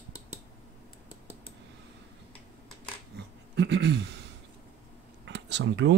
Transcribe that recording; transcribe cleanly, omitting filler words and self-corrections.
Some glue.